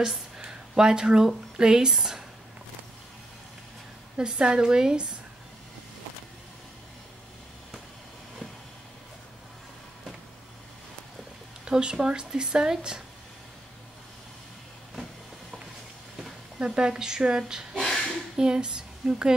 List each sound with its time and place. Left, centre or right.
0.5 s speech: centre
4.2 s speech: right
11.6 s speech: centre
16.5 s speech: right
17.7 s a sound: centre
18.3 s speech: centre